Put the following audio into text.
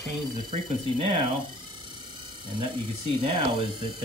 Change the frequency now, and that you can see now is that